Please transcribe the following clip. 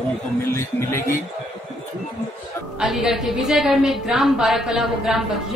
को मिलेगी। अलीगढ़ के विजयगढ़ में ग्राम बाराकला व ग्राम बघिया।